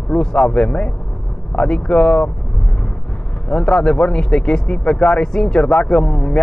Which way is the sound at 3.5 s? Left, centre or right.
Centre.